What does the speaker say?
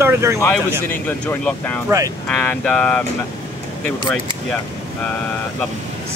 Started during lockdown. I was in England during lockdown. Right. And they were great. Yeah, love them.